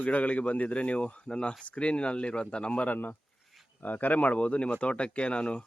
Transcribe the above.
ಗಿಡಗಳಿಗೆ ಬಂದಿದ್ದರೆ ನೀವು ನನ್ನ ಸ್ಕ್ರೀನಿನಲ್ಲಿರುವಂಥ ನಂಬರನ್ನು ಕರೆ ಮಾಡ್ಬೋದು. ನಿಮ್ಮ ತೋಟಕ್ಕೆ ನಾನು.